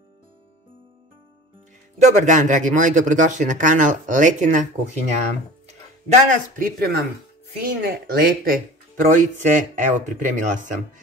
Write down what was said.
Dobar dan, dragi moji, dobrodošli na kanal Letina kuhinja. Danas pripremam fine, lepe projice. Evo, pripremila sam.